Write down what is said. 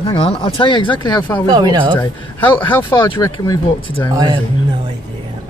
Hang on, I'll tell you exactly how far we've walked today. How far do you reckon we've walked today already? I have no idea.